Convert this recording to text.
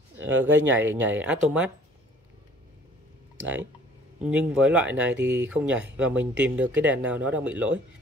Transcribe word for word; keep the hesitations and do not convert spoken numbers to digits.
Ờ, gây nhảy nhảy automat. Đấy. Nhưng với loại này thì không nhảy và mình tìm được cái đèn nào nó đang bị lỗi.